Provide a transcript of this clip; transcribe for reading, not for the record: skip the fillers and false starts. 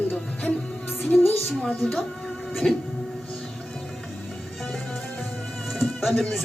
Hem senin ne işin var burada? Benim? Ben de müze.